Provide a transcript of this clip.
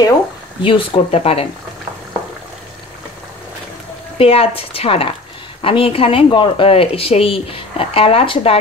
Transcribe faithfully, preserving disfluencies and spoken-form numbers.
Use করতে পারেন পেঁয়াজ ছাড়া। আমি এখানে সেই এলাচ।